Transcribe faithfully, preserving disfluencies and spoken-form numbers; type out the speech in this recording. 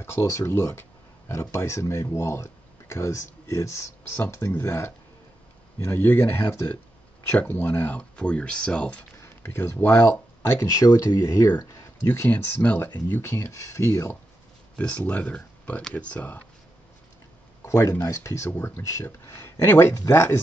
A closer look at a Bison-made wallet, because it's something that, you know, you're gonna have to check one out for yourself, because while I can show it to you here, you can't smell it and you can't feel this leather, but it's uh, quite a nice piece of workmanship. Anyway, that is